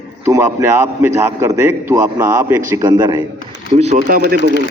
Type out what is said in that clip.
तुम अपने आप में झांक कर देख, तू अपना आप एक सिकंदर है. तुम्ही स्वतःमध्ये बघून.